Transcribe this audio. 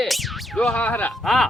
જો હાહરા. હા.